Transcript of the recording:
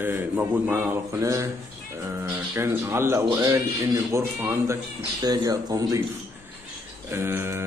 موجود معانا على القناة، كان علق وقال إن الغرفة عندك محتاجة تنظيف.